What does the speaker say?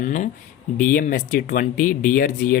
DMST 20, DRGA.